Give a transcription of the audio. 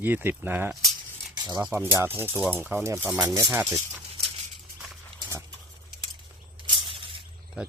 20นะฮะ แต่ว่าความยาวทั้งตัวของเขาเนี่ยประมาณ1.50 เมตร ถ้า